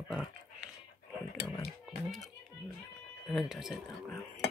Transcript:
돌려갖고 그런 자세다가.